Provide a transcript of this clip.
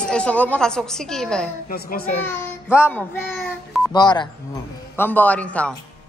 Eu só vou montar se eu conseguir, velho. Não, você consegue. Vamos? Bora. Vambora, então.